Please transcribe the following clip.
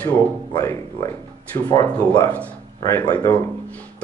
Too far to the left, right? Like don't.